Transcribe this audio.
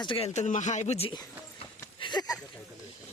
వెళ్తుంది మా హాయ్ బుజ్జి.